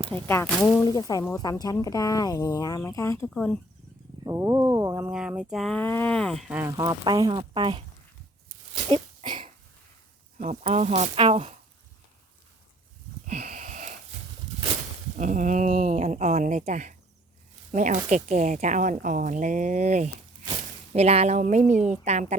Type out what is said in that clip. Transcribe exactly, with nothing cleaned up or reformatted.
ใส่กากหมูหรือจะใส่หมูสามชั้นก็ได้นี่งามไหมคะทุกคน โอ้ งามๆเลยจ้า อ่าหอบไปหอบไป อึ๊บ หอบเอาหอบเอา อืมนี่อ่อนๆเลยจ้ะ ไม่เอาแก่ๆจะเอาอ่อนๆเลย เวลาเราไม่มีตามต